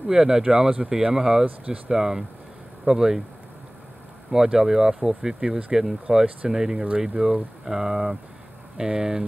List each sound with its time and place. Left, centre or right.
0.0 s speech: centre
4.3 s speech: centre